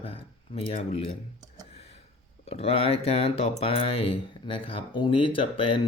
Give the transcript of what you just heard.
บาทไม่ยากบุญเรือน รายการต่อไป นะครับ องค์นี้จะเป็น